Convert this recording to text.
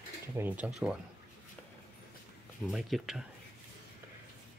Chắc là nhìn trắng sủa. Mấy chiếc trái.